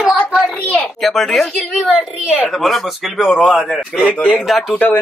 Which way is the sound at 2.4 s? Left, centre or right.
Centre.